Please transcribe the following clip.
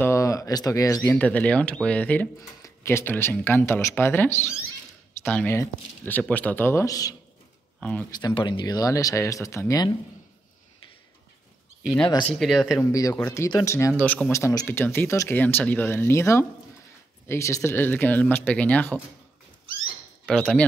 Esto que es diente de león, se puede decir, que esto les encanta a los padres. Están, miren, les he puesto a todos, aunque estén por individuales, a estos también. Y nada, así quería hacer un vídeo cortito enseñándoos cómo están los pichoncitos que ya han salido del nido. ¿Veis? Este es el más pequeñajo. Pero también.